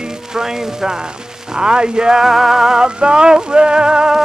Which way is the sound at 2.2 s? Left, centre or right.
Centre.